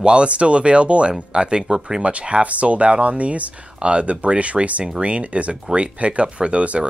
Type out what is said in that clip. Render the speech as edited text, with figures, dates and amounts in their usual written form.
While it's still available, and I think we're pretty much half sold out on these, the British Racing Green is a great pickup for those that